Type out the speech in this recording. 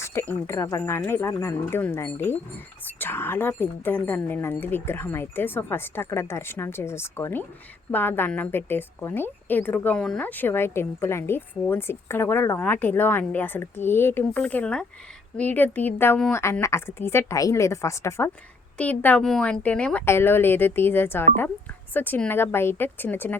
First enter అవ్వగానే ఇలా నంది ఉందండి. చాలా పెద్దదండి నంది విగ్రహం అయితే. సో ఫస్ట్ అక్కడ దర్శనం చేసేసుకొని బాగా దండం పెట్టేసుకొని ఎదురుగా ఉన్న శివయ్య టెంపుల్ అండి. ఫోన్స్ ఇక్కడ కూడా not ఎలో అండి. అసలు ఏ టెంపుల్కి వెళ్ళినా వీడియో తీద్దాము అన్న అసలు తీసే టైం లేదు. First of all తీద్దాము అంటేనేమో ఎలో లేదు తీసే చోట. సో చిన్నగా బయట చిన్న చిన్న.